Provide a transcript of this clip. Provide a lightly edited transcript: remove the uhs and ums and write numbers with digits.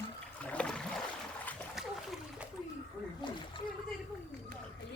അയ്യോ, എന്റെ ചെരുപ്പ്.